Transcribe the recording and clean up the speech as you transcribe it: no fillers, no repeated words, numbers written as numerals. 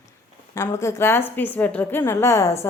நம்மளுக்கு cross piece வெட்டுறதுக்கு நல்லா.